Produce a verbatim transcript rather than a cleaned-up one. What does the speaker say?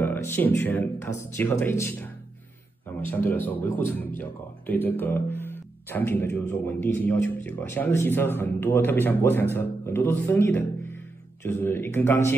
呃，线圈它是结合在一起的，那么相对来说维护成本比较高，对这个产品的就是说稳定性要求比较高。像日系车很多，特别像国产车，很多都是分立的，就是一根钢线。